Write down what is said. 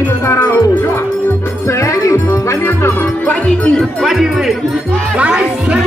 No cara hoje, ó. Segue, vai minha dama, vai Didi, vai de leite, vai, segue.